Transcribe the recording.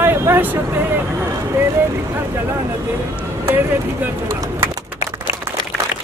वहशतें तेरे भी घर जला न दे, तेरे भी घर जला।